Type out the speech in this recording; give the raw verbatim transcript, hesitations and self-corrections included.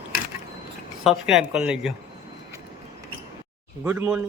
Subscribe કરી લેજો. Good morning.